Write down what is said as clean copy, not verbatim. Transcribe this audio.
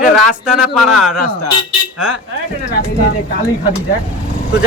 রাস্তা না পাড়া রাস্তা? হ্যাঁ, কালী খাদি দেখ। তো।